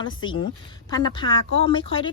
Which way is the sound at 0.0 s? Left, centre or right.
Centre.